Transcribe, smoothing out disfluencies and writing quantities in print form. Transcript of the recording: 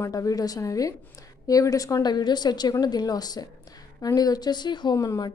Videos అనేవి ఏ videos కావాలంటే ఆ వీడియోస్ సెర్చ్ చేయకుండా దీనిలో వస్తాయి. అండ్ ఇది వచ్చేసి హోమ్ అనమాట.